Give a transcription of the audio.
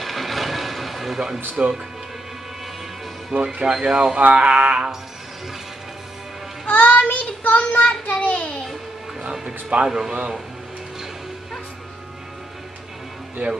We got him stuck. Look, can't get out. Ah! Oh, I made a bomb that, Daddy. Look at that big spider as well. Yeah,